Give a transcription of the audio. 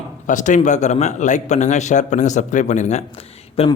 First time பார்க்குறவங்க like பண்ணுங்கள், share பண்ணுங்கள், சப்ஸ்கிரைப் பண்ணிடுங்க. இப்போ நம்ம